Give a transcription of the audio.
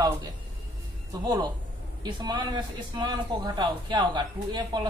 घटाओगे तो बोलो इस मान में से इस मान को घटाओ क्या होगा, 2a plus.